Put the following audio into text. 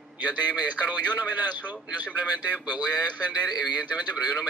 Ya te di mi descargo, yo no amenazo, yo simplemente me voy a defender, evidentemente, pero yo no me